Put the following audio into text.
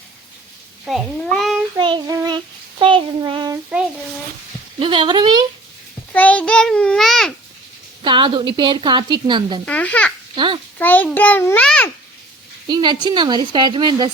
Spiderman, Spiderman, Spiderman, Spiderman. నువ్వెవరివి? Spider Man. కాదు, నీ పేరు కార్తీక్ నందన్. ఆహా. ఆ, స్పైడర్ మ్యాన్. నీకు నచ్చిందా మరి spider man dress?